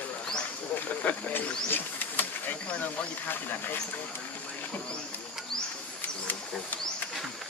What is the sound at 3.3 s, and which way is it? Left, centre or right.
Speech, left.